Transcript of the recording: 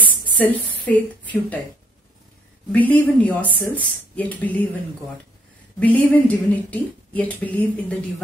Self-faith futile? Believe in yourselves, yet believe in God. Believe in divinity, yet believe in the divine.